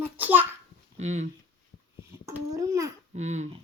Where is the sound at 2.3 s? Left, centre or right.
Centre.